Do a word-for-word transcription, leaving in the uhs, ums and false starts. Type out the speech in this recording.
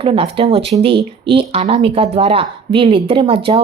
నష్టం వచ్చింది ఈ అనామిక ద్వారా. వీళ్ళిద్దరి మధ్య.